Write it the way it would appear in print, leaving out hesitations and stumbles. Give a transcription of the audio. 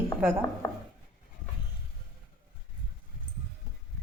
बघा.